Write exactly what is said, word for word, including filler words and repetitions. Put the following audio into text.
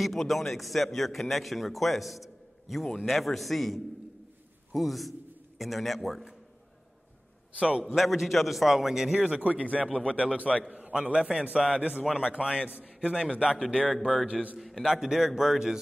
People don't accept your connection request, you will never see who's in their network. So leverage each other's following. And here's a quick example of what that looks like. On the left-hand side, this is one of my clients. His name is Doctor Derek Burgess. And Doctor Derek Burgess